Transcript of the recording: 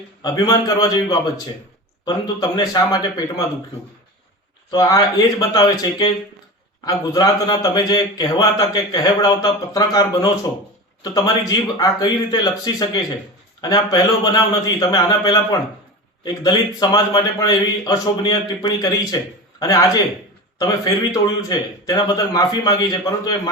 અભિમાન કરવા જેવી બાબત છે, પરંતુ તમને શા માટે પેટમાં દુખ્યું? તો આ એ જ બતાવે છે કે આ ગુજરાતના તમે જે કહેવાતા કે કહેવડાવતા પત્રકાર બનો છો, તો તમારી જીભ આ કઈ રીતે લપસી શકે છે? અને આ પહેલો બનાવ નથી, તમે આના પહેલા પણ એક દલિત સમાજ માટે પણ એવી અશોભનીય ટિપ્પણી કરી છે અને આજે તમે ફેરવી તોડ્યું છે, તેના બદલ માફી માંગી છે, પરંતુ એ